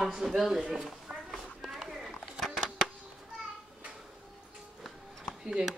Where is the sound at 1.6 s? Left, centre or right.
Centre.